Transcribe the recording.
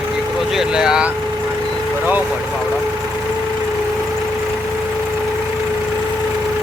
ટેકરો છે એટલે આ પાણી ભરાવવું પડે પાવડા.